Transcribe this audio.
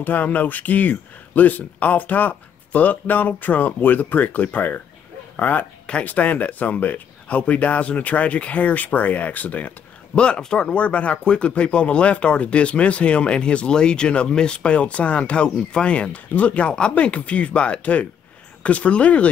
Time no skew. Listen, off top, fuck Donald Trump with a prickly pear. Alright? Can't stand that sumbitch. Hope he dies in a tragic hairspray accident. But I'm starting to worry about how quickly people on the left are to dismiss him and his legion of misspelled sign-toting fans. And look, y'all, I've been confused by it too. Because for literally